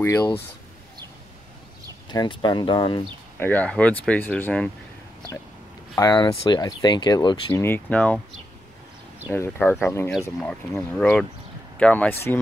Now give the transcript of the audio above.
Wheels. Tint's been done. I got hood spacers in. I honestly, I think it looks unique now. There's a car coming as I'm walking in the road. Got my C.